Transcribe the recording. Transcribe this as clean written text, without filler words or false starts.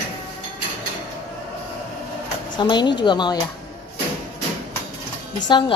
Sama ini juga mau ya? Bisa nggak?